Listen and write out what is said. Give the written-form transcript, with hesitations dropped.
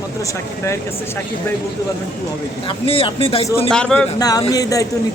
মাত্র সাকিব ভাইয়ের কাছে, সাকিব ভাই বলতে পারবেন টু হবে কি। আপনি দায়িত্ব নেবেন তারপর কিনা? না, আমি এই দায়িত্ব নিতে।